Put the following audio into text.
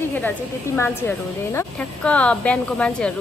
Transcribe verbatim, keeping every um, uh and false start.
त्यतिखेर चाहिँ त्यति मान्छेहरू हुँदैन, ठ्याक्क बिहानको मान्छेहरू।